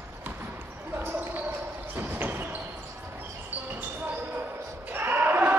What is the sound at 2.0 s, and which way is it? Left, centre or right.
Basketball bounce, right.